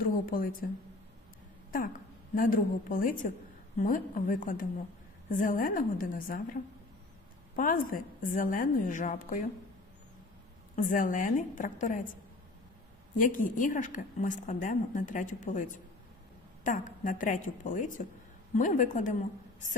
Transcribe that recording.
Другу полицю? Так, на другу полицю ми викладемо зеленого динозавра, пазли з зеленою жабкою, зелений тракторець. Які іграшки ми складемо на третю полицю? Так, на третю полицю ми викладемо.